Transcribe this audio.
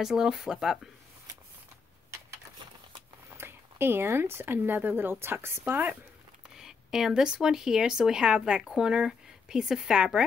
There's a little flip up. And another little tuck spot. And this one here, so we have that corner piece of fabric.